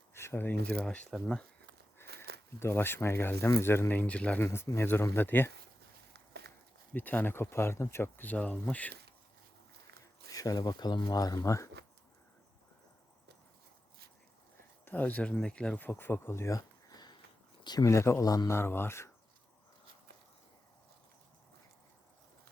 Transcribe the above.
Şöyle incir ağaçlarına bir dolaşmaya geldim. Üzerinde incirler ne durumda diye. Bir tane kopardım. Çok güzel olmuş. Şöyle bakalım var mı? Daha üzerindekiler ufak ufak oluyor. Kimileri olanlar var.